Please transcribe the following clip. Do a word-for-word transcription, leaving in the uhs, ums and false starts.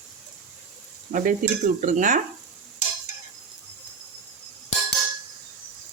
அப்படியே திருப்பி விட்ருங்க.